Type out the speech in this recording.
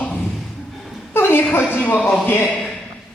Tu nie chodziło o wiek.